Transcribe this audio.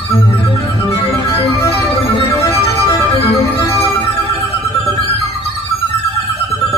(no speech)